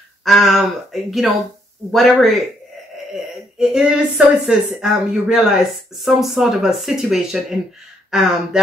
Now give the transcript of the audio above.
You know, whatever it is. So it says you realize some sort of a situation in that.